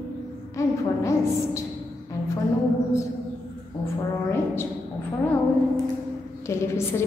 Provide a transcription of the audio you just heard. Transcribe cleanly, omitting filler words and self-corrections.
N for nest, N for nose, O for orange, O for owl. चलिए फिर से।